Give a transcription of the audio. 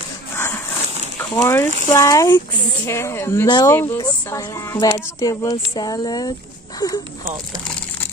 Cornflakes, milk, vegetable salad.